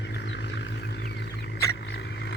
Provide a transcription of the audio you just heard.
(no speech)